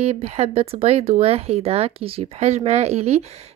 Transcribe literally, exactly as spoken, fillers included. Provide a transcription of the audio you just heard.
بحبة بيض واحدة، كيجي بحجم عائلي.